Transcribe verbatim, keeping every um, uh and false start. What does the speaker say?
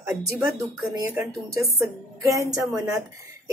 अजिबात दुःख नाही आहे, कारण तुमच्या सगळ्यांच्या मनात.